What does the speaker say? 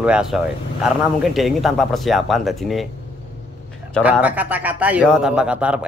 Luwih asoy. Karena mungkin dia ini tanpa persiapan, dadi ini cara Tanpa kata-kata yo. Yo tanpa kata arep.